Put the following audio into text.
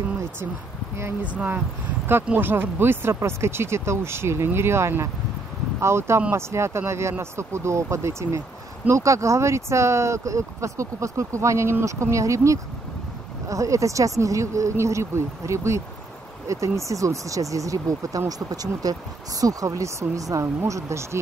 Этим, я не знаю, как можно быстро проскочить это ущелье, нереально. А вот там маслята, наверное, стопудово под этими. Ну, как говорится, поскольку Ваня немножко у меня грибник, это сейчас не грибы. Грибы, это не сезон сейчас здесь грибов, потому что почему-то сухо в лесу, не знаю, может, дожди.